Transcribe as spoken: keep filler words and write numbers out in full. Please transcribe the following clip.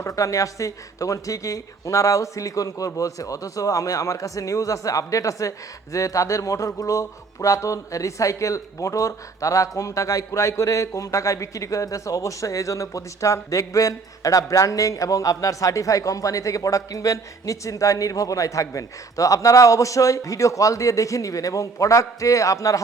মোটরটা নিয়ে আসছি, তখন ঠিকই ওনারাও সিলিকন কোর বলছে। অথচ আমি আমার কাছে নিউজ আছে, আপডেট আছে যে তাদের মোটরগুলো পুরাতন রিসাইকেল মোটর, তারা কম টাকায় ক্রয় করে কম টাকায় বিক্রি করে দিচ্ছে। অবশ্যই এই জন্য প্রতিষ্ঠান দেখবেন, একটা ব্র্যান্ডিং এবং আপনার সার্টিফাই কোম্পানি থেকে প্রোডাক্ট কিনবেন, নিশ্চিন্তায় নির্ভাবনায় থাকবেন। তো আপনারা অবশ্যই ভিডিও কল দিয়ে দেখে নেবেন এবং প্রোডাক্টে আপনার।